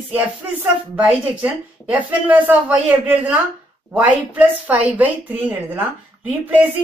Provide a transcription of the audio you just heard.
F is a bijection. F inverse of y எப்படி எழுதலாம்? Y plus 5 by 3 ன்னு எழுதலாம். Replacing.